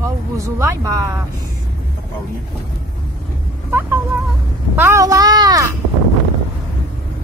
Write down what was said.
Olha o buzu lá embaixo. A Paulinha. Paula! Paula!